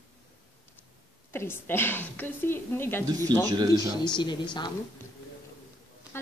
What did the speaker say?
Triste, così negativo. Difficile, diciamo. Difficile, diciamo.